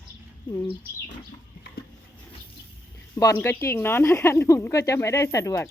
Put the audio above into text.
บ่อนก็จริงเนาะนะคะหนุนก็จะไม่ได้สะดวก